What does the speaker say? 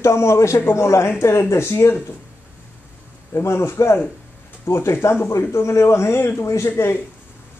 Estamos a veces como la gente del desierto. Hermano Oscar, tú estás estando, pero yo estoy en el Evangelio, tú me dices que.